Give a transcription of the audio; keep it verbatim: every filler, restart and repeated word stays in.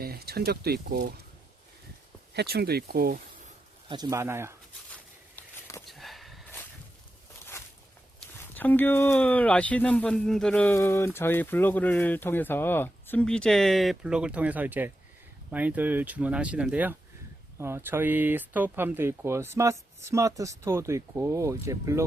천적도 있고 해충도 있고 아주 많아요. 자, 청귤 아시는 분들은 저희 블로그를 통해서, 순비제 블로그를 통해서 이제 많이들 주문하시는데요. 어, 저희 스토어팜도 있고 스마트, 스마트 스토어도 있고 이제 블로그.